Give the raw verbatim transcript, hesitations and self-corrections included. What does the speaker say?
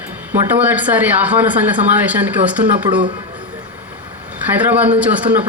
మొట్టమొదటిసారి ఆహ్వాన సంఘ సమావేశానికి వస్తున్నప్పుడు, హైదరాబాద్ నుంచి వస్తున్నప్పుడు.